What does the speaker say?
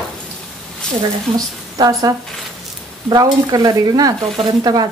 हे बघा, मस्त असा ब्राऊन कलर येईल ना तोपर्यंत.